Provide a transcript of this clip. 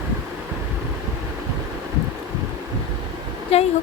যাই হোক।